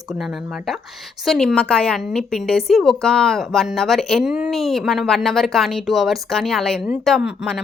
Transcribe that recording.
అనమాట. సో నిమ్మకాయ అన్నీ పిండేసి ఒక 1 అవర్, ఎన్ని మనం 1 అవర్ కానీ 2 అవర్స్ కానీ అలా ఎంత మనం.